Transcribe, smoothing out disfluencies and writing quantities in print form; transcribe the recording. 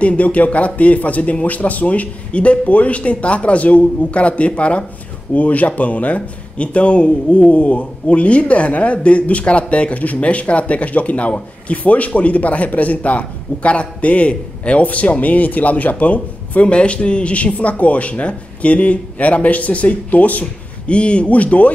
Entender o que é o karatê, fazer demonstrações e depois tentar trazer o karatê para o Japão, né? Então, o líder, né, dos karatecas, dos mestres karatecas de Okinawa, que foi escolhido para representar o karatê oficialmente lá no Japão, foi o mestre Gichin Funakoshi, né? Que ele era mestre Sensei Tosso. E os dois